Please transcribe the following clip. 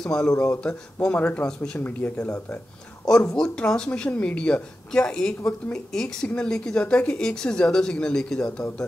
इस्तेमाल हो रहा होता है, वो हमारा ट्रांसमिशन मीडिया कहलाता है। और वो ट्रांसमिशन मीडिया क्या एक वक्त में एक सिग्नल लेके जाता है कि एक से ज़्यादा सिग्नल लेके जाता होता है?